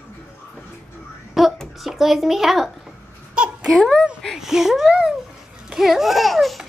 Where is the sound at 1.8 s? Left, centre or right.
Centre.